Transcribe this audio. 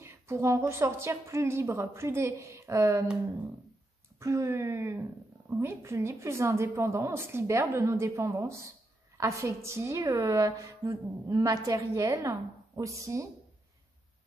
Pour en ressortir plus libre, plus libre, plus indépendant. On se libère de nos dépendances affectives, matérielles aussi.